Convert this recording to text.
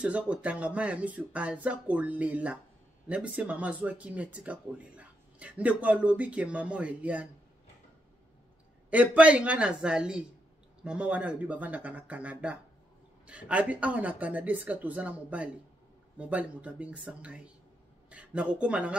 Eza kotanga mai ya miso, aza kolela. Nayebisi ye: "Mama, azwa kimia, tika kolela." Ndeko alobi ke: "Mama Eliane, epai ngai nazali." Mama wana alobi bavandaka na Canada. Abi awa na Canada esika toza na mobali, mobali moto abengisa ngai, nakokóma na.